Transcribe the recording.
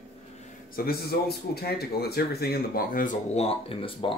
So this is Old School Tactical. It's everything in the box. There's a lot in this box.